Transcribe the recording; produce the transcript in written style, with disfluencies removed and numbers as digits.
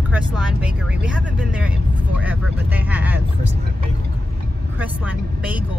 Crestline Bakery. We haven't been there in forever, but they have Crestline Bagel Company. Crestline Bagel.